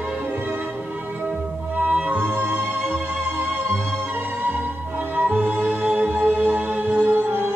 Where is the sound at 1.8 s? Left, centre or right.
Right.